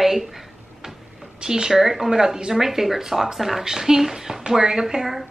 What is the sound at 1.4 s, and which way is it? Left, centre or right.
Speech, right.